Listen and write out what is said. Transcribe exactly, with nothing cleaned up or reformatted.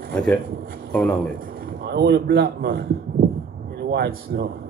Okay, come along, mate. I only black man in the white snow.